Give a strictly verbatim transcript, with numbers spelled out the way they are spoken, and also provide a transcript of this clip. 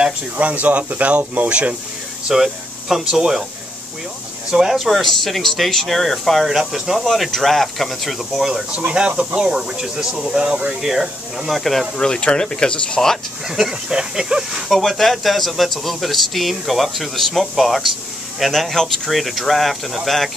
Actually runs off the valve motion, so it pumps oil. So as we're sitting stationary or fired up, there's not a lot of draft coming through the boiler. So we have the blower, which is this little valve right here. And I'm not gonna really turn it because it's hot. Okay. But what that does, it lets a little bit of steam go up through the smoke box, and that helps create a draft and a vacuum.